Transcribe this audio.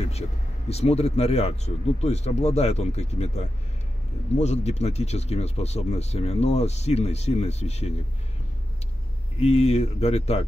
Шепчет и смотрит на реакцию. Ну, то есть обладает он какими-то, может, гипнотическими способностями, но сильный, сильный священник. И говорит так.